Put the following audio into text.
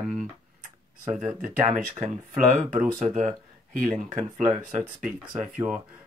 So that the damage can flow, but also the healing can flow, so to speak. So if you're